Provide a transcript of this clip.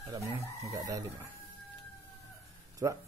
Dalamnya juga ada 5. Coba.